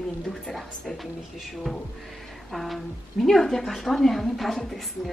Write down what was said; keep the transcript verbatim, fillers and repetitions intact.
Индукцээр авах хэрэгтэй юм билээ шүү. Аа миний хувьд яг гал тогооны хамгийн таалагддаг хэсэг нь.